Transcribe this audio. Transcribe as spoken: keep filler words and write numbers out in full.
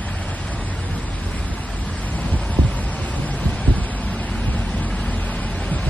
(no speech)